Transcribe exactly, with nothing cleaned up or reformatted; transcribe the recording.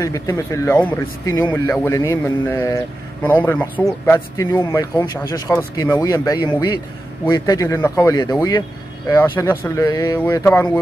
بيتم في العمر ستين يوم الاولانيين من من عمر المحصول. بعد ستين يوم ما يقاومش حشائش خالص كيماويا باي مبيد، ويتجه للنقاوه اليدوية عشان يحصل. وطبعا.